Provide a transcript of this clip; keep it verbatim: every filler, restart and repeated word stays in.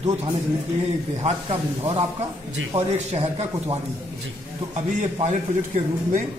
दो थाने चिन्हित किए हैं, एक देहात का बिंझौर आपका जी। और एक शहर का कोतवाली। जी। तो अभी ये पायलट प्रोजेक्ट के रूप में।